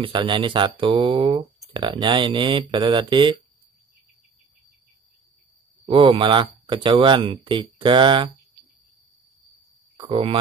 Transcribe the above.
Misalnya ini 1, jaraknya ini berarti tadi, wow, malah kejauhan 3,5.